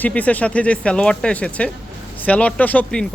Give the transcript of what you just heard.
Three পিসের সাথে যে সালোয়ারটা এসেছে, সালোয়ারটা সব প্রিন্ট।